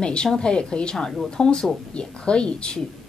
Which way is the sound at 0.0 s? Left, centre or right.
Left.